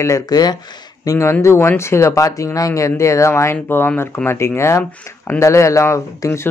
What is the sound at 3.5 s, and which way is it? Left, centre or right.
Speech, left.